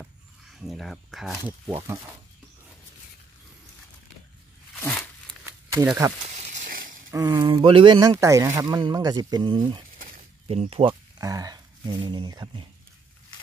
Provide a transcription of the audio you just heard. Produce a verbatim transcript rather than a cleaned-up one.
นี่แหละครับขาเห็ดปวกเนาะ นี่แหละครับ บริเวณทั้งไตนะครับมันมันก็สิเป็น เป็นพวกอ่านี่นี่นี่ครับนี่